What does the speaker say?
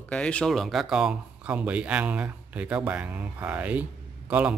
Cái số lượng cá con không bị ăn thì các bạn phải có lồng.